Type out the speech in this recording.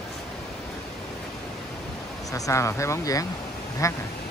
Xa xa là thấy bóng dáng thác.